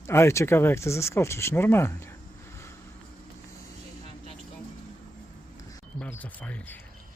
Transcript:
A i ciekawe, jak ty zeskoczysz, normalnie. Przyjechałam taczką. Bardzo fajnie.